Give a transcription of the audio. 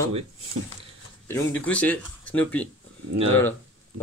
Tomber. Et donc du coup c'est Snoopy. Voilà.